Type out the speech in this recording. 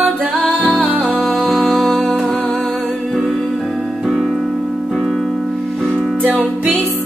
On. Don't be.